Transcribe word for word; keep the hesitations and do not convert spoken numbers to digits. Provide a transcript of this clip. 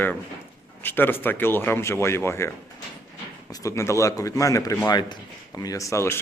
чотириста кілограмів живої ваги. Ось тут недалеко від мене приймають, там є селище.